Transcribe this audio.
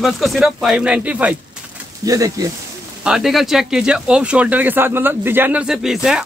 बस को सिर्फ 595। ये देखिए आर्टिकल चेक कीजिए, ऑफ शोल्डर के साथ, मतलब डिजाइनर से पीस है।